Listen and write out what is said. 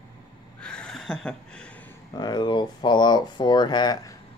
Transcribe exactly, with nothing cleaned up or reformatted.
My little Fallout four hat.